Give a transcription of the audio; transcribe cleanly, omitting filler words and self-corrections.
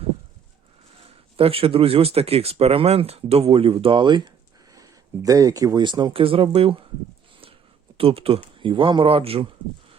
Так що, друзі, ось такий експеримент доволі вдалий. Деякі висновки зробив. Тобто і вам раджу.